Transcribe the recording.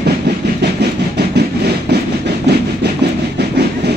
(no speech)